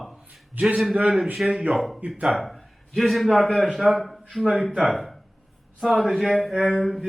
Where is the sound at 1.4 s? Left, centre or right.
Centre.